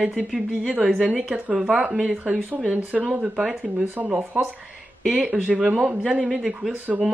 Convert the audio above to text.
A été publié dans les années 80, mais les traductions viennent seulement de paraître, il me semble, en France. Et j'ai vraiment bien aimé découvrir ce roman.